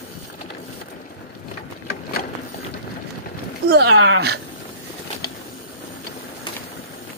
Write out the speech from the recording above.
うわ。